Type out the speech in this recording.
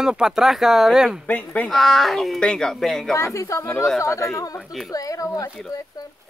Para atrás cada vez. Venga, venga, venga, Juan. Si somos No lo voy a dejar ahí, nosotros, no somos tu tranquilo, suegro, vos, tranquilo. Tu ex.